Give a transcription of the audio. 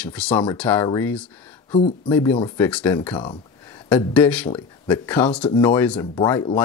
For some retirees who may be on a fixed income. Additionally, the constant noise and bright light.